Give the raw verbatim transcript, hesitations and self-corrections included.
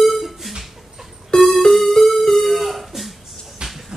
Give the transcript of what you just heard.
Yeah.